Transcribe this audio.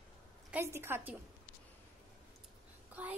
Guys दिखाती हूँ।